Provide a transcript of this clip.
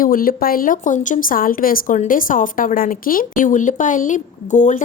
ఈ ఉల్లిపాయల్లో కొంచెం సాల్ట్ వేసుకోండి సాఫ్ట్ అవ్వడానికి. ఈ ఉల్లిపాయల్ని గోల్డెన్